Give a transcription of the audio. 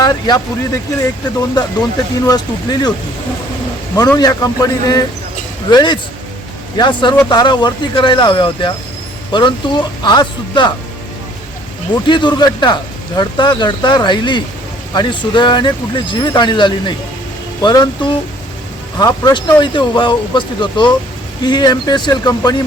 यापूर्वी देखील एक ते दोन, दोन ते तीन वेळेस तुटलेली होती. म्हणून या कंपनीने वेळीच या सर्व तारा वरती करायला हव्या होत्या. परंतु आजसुद्धा मोठी दुर्घटना घडता घडता राहिली आणि सुदैवाने कुठली जीवितहानी झाली नाही. परंतु हा प्रश्न इथे उपस्थित होतो की ही MPSL company.